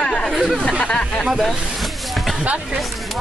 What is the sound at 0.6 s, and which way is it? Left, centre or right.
Speech, left.